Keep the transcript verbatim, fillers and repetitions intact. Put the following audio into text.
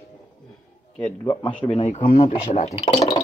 Kè dlo ap mache tonbe nan ekran m nan, peche latè.